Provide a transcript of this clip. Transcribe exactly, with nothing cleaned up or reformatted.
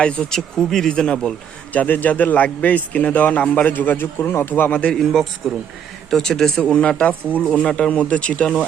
Price হচ্ছে খুবই reasonable. যাদের যাদের লাগবে স্ক্রিনে দেওয়া নাম্বারে যোগাযোগ করুন অথবা আমাদের ইনবক্স করুন। এটা হচ্ছে ড্রেসের ওড়নাটা, ফুল ওড়নাটার মধ্যে ছিটানো।